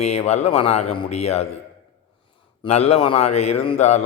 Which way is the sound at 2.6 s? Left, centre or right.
Left.